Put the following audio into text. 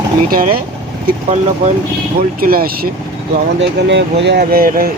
মিটারে 53 point volt চলে আসছে। তো আমাদের এখানে বোঝা যাবে এটা।